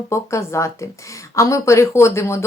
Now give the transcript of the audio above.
Показати. А ми переходимо до